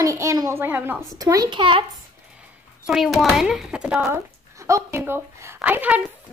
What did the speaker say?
Many animals I have in all. So 20 cats, 21, that's a dog. Oh, Jingle. I've had